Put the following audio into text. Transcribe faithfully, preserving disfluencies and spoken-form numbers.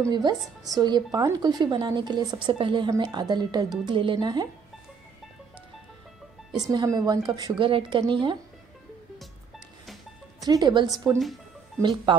Viewers, सो ये पान कुल्फ़ी बनाने के लिए सबसे पहले हमें आधा लीटर दूध ले लेना है। इसमें हमें one cup sugar add करनी है, three tablespoon milk powder.